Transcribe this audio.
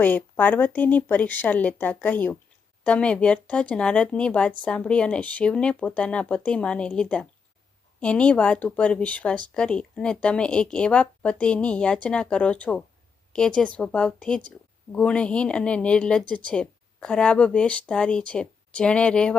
પાર્વતીની પરીક્ષા લેતા કહ્યું, તમે વ્યર્થ જ નારદની વાત સાંભળી અને શિવને પોતાના પતિ માની લીધા. એની વાત ઉપર વિશ્વાસ કરી અને તમે એક એવા પતિની યાચના કરો છો કે જે સ્વભાવથી જ ગુણહીન અને નિર્લજ્જ છે, ખરાબ વેશધારી છે, જેણે રહેવા.